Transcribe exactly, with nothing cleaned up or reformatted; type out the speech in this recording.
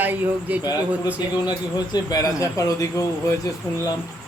যাই হোক যেটুকু হচ্ছে। ব্যারাকপুরের দিকেও নাকি হয়েছে, বেড়াচাপার ওদিকেও হয়েছে শুনলাম।